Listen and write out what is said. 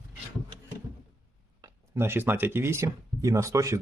На 16,8 і на 160.